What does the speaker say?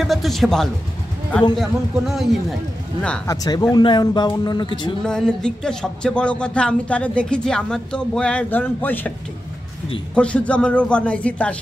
তো সে ভালো, এবং এমন কোনো ই নাই না। আচ্ছা, এবং উন্নয়ন বা অন্যান্য কিছু? উন্নয়নের দিকটা সবচেয়ে বড় কথা, আমি তারা দেখেছি, আমার তো বয়স ধরেন 65, জি। খসরুজ্জামানও বানাইছি, তার।